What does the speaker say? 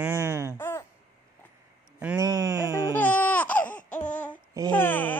Ni.